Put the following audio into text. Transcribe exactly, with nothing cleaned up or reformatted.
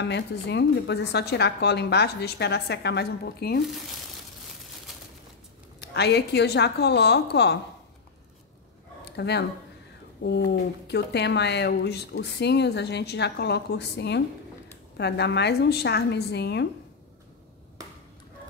Acabamentozinho, depois é só tirar a cola embaixo, deixa esperar secar mais um pouquinho. Aí aqui eu já coloco, ó, tá vendo? O que o tema é os ursinhos, a gente já coloca o ursinho pra dar mais um charmezinho.